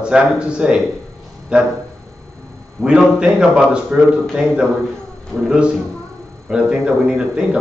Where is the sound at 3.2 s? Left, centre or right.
Centre.